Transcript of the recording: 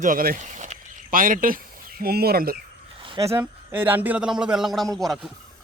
നോക്കാം, 18,300 ഉണ്ട്. ഏകദേശം 2 കിലോത്തോളം നമ്മൾ വെള്ളം കൂടെ നമ്മൾ കുറക്കും.